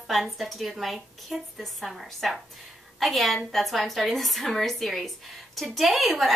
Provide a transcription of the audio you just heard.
Fun stuff to do with my kids this summer. So again, that's why I'm starting the summer series. Today what